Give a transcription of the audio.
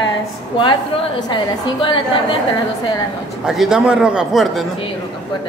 Las 4, o sea, de las 5 de la tarde hasta las 12 de la noche. Aquí estamos en Rocafuerte, ¿no? Sí, Rocafuerte.